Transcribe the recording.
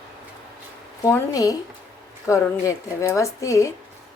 फोडणी करून घेते व्यवस्थित.